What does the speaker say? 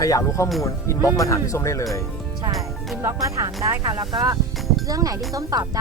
ครอยากรู้ข้อมูล inbox มาถามพี่ส้มได้เลย ใช่ inbox มาถามได้ค่ะ แล้วก็เรื่องไหนที่ส้มตอบได้